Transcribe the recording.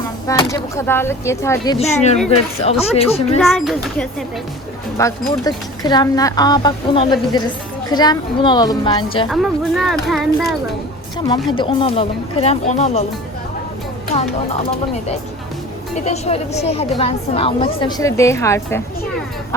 Bence bu kadarlık yeter diye düşünüyorum Bence de. gratis Ama çok alışverişimiz. güzel gözüküyor sepet. Bak buradaki kremler. Aa bak bunu alabiliriz. Krem bunu alalım bence. Ama buna pembe alalım. Tamam hadi onu alalım. Krem onu alalım. Tamam da onu alalım yedek. Bir de şöyle bir şey hadi ben sana almak istiyorum. Şöyle D harfi.